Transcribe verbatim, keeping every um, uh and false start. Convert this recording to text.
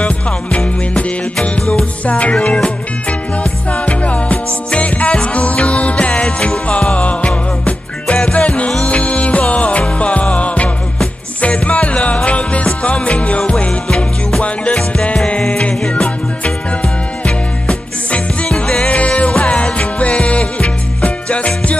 Coming when there'll be no sorrow. No sorrow. Stay as good as you are, whether near or far. Said my love is coming your way, don't you understand? Sitting there while you wait, just you.